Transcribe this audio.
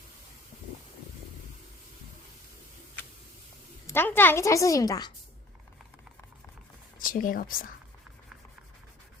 짱짱하게 잘 써집니다. 지우개가 없어.